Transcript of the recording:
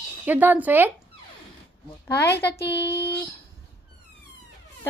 You done, sweet? Bye, Tati.